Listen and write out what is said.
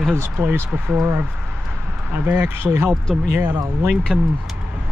His place before. I've actually helped him. He had a Lincoln.